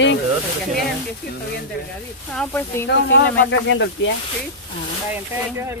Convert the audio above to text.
Porque así es el piecito bien delgadito. Ah, pues sí, posiblemente. Va creciendo el pie. Sí. Entonces.